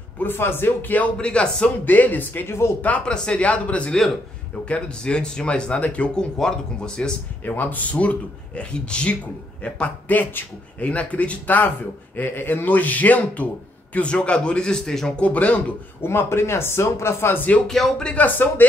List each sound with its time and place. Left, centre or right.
0.2 s speech: left
0.8 s speech: left
1.1 s a man's voice: left
1.9 s speech: left
2.4 s speech: left
3.1 s a man's voice: left
7.4 s a man's voice: left; by 14.8 s centre
14.9 s speech: centre
15.1 s a man's voice: left
16.0 s speech: left
17.6 s speech: centre
18.0 s a man's voice: left
18.6 s speech: left